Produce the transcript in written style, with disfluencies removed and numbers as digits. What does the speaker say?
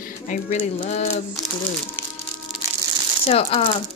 I really love glue. So,